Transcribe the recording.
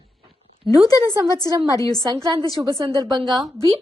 నూతన సంవత్సరం మరియు సంక్రాంతి శుభ సందర్భంగా వి.